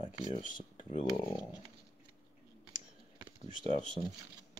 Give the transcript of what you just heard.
Hockey of Cavillo. Gustafsson.